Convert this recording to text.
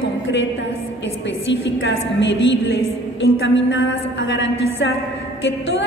Concretas, específicas, medibles, encaminadas a garantizar que toda